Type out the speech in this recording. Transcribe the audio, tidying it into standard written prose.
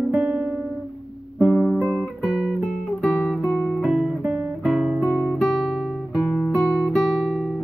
(no speech)